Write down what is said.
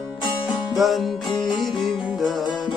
Ben pirimden.